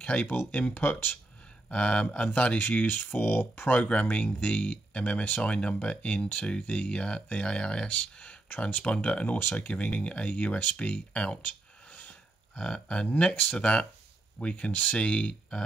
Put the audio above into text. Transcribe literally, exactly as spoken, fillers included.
Cable input, um, and that is used for programming the M M S I number into the, uh, the A I S transponder and also giving a U S B out. Uh, and next to that we can see uh,